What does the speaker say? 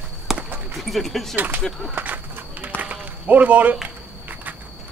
全然練習もしてる。ボールボール。